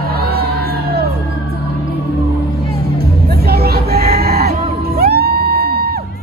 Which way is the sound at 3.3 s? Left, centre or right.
Right.